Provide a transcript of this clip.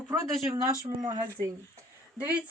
Продажі в нашому магазині. Дивіться.